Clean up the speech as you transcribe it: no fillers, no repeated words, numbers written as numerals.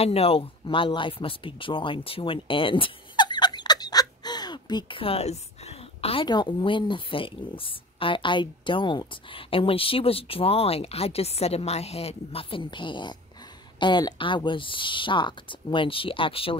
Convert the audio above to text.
I know my life must be drawing to an end because I don't win things. I don't. And when she was drawing, I just said in my head, muffin pan. And I was shocked when she actually